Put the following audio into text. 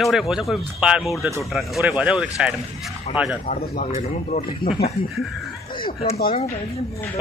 और एक हो जा कोई पार मोड़ दे तो ट्रक, और एक हो जा और एक साइड में आ जा। 8-10 लाख ले लूंगा प्लॉट। प्लॉट तो आ।